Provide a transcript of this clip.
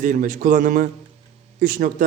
%25 kullanımı 3.